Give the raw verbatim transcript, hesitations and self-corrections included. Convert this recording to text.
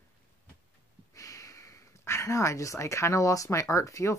I don't know, I just, I kind of lost my art feel.